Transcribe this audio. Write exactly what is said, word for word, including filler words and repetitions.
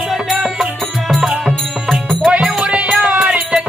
சொல்ல முடியாது. பொய் உரையாரி.